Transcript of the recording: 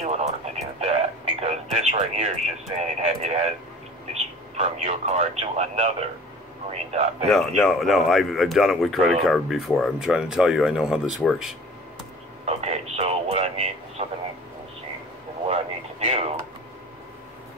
In order to do that? Because this right here is just saying it's from your card to another Green Dot Bank. No. I've done it with credit card before. I'm trying to tell you I know how this works. Okay, so what I need, so then let me see, and what I need to do.